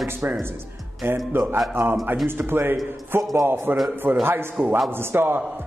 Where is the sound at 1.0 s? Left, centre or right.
Right.